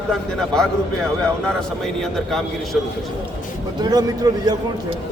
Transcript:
હતા અને તેના ભાગરૂપે હવે આવનારા સમયની અંદર કામગીરી શરૂ થશે. પત્રકાર મિત્રો બીજા કોણ છે?